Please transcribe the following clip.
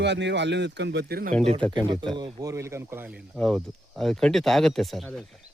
ನೀರು ಅಲ್ಲಿಂದ ಎತ್ಕೊಂಡು ಬರ್ತೀರಿ ನಮ್ಮ ತೋಟಕ್ಕೆ ಖಂಡಿತ, ಖಂಡಿತ. ಮತ್ತು ಬೋರ್ವೆಲ್ಗೆ ಅನುಕೂಲ ಆಗಲಿ ಅಂತ. ಹೌದು, ಅದು ಖಂಡಿತ ಆಗುತ್ತೆ ಸರ್. ಅದೇ ಸರ್.